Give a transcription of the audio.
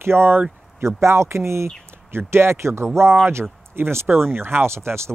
Backyard, your balcony, your deck, your garage, or even a spare room in your house if that's the